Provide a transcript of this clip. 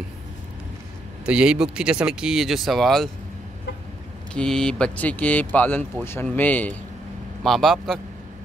तो यही बुक थी जैसे कि ये जो सवाल कि बच्चे के पालन पोषण में माँ बाप का।